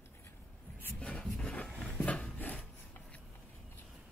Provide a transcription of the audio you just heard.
(no speech)